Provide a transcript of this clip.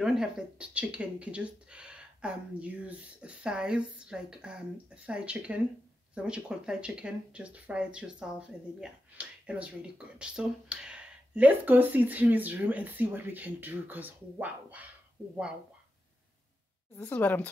Don't have that chicken, you can just use thighs, like thigh chicken. Is that what you call thigh chicken? Just fry it yourself, and then yeah, it was really good. So let's go see Tiri's room and see what we can do, because wow, wow. This is what I'm